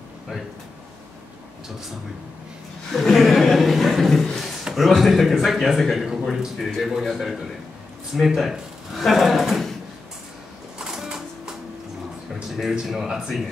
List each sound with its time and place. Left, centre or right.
2.9 s chuckle: centre
4.6 s a man's voice: centre
10.8 s a sound: centre
12.8 s speech: centre